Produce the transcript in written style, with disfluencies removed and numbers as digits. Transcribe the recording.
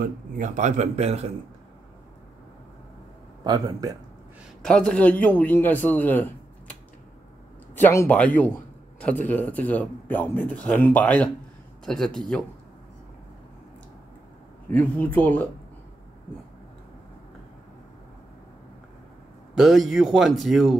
你看白粉边很白粉边，它这个釉应该是个姜白釉，它这个表面很白的，这个底釉，渔夫作乐，得鱼换酒。